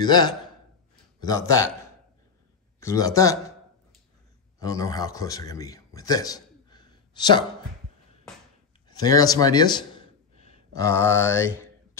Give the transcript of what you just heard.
Do that without that, because without that, I don't know how close I can be with this. So, I think I got some ideas. I